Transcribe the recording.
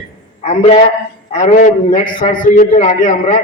আমরা আরো next sir সৈয়দের আগে আমরা।